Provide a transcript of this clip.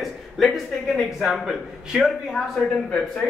Let us take an example. Here we have certain websites.